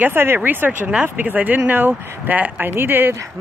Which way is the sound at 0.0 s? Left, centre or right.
Right.